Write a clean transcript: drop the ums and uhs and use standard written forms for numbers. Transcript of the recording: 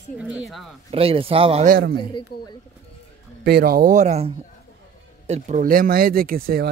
Regresaba a verme. Pero ahora el problema es de que se va.